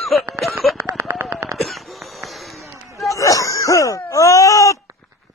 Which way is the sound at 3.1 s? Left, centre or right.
Left.